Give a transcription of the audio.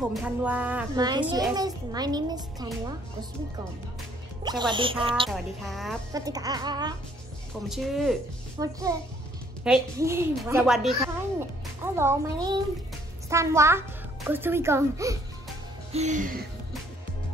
ผมธันวา My name is Tanwa Goswigom. สวัสดีค่ะ สวัสดีครับ สวัสดีค่ะ ผมชื่อ What's it? เฮ้ย สวัสดีค่ะ Hello, my name is Tanwa Goswigom.